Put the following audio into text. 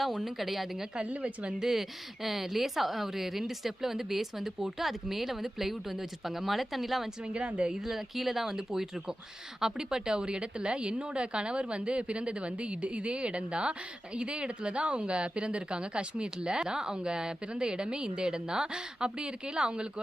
ஒன்றும் கிடையாதுங்க. கல் வச்சு வந்து லேசாக ஒரு 2 ஸ்டெப்பில் வந்து பேஸ் வந்து போட்டு அதுக்கு மேலே வந்து பிளைவுட் வந்து வச்சுருப்பாங்க. மழை தண்ணிலாம் வந்துச்சுன்னு அந்த இதில் கீழே தான் வந்து போயிட்டுருக்கும். அப்படிப்பட்ட ஒரு இடத்துல என்னோட கணவர் வந்து பிறந்தது வந்து இதே இடம்தான். இதே இடத்துல தான் அவங்க பிறந்திருக்காங்க. காஷ்மீரில் தான் அவங்க பிறந்த இடமே இந்த இடம்தான். அப்படி இருக்கையில் அவங்களுக்கு.